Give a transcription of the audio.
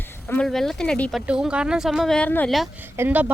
നമ്മൾ വെള്ളത്തിന്റെ അടിയിൽ പട്ടുപോകും. കാരണം സംഭവം വേറൊന്നുമല്ല, എന്തോ.